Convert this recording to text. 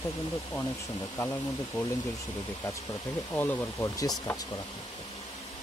এটা কিন্তু অনেক সুন্দর কালার মধ্যে গোল্ডেন জরি সুতো দিয়ে কাজ করা থাকবে, all over gorgeous কাজ করা থাকবে।